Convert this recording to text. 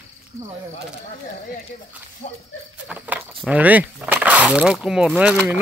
Ahí ve, duró como 9 minutos.